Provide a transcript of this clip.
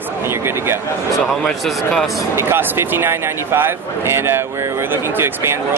And you're good to go. So how much does it cost? It costs $59.95, and we're looking to expand.